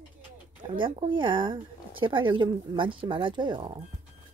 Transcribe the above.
깜장콩이야. 제발 여기 좀 만지지 말아줘요.